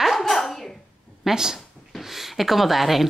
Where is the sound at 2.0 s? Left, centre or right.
Centre.